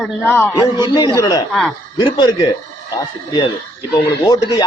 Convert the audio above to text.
இல்லைன்னு சொல்லல, விருப்பம் இருக்கு, காசு முடியாது. இப்ப உங்களுக்கு ஓட்டுக்கு.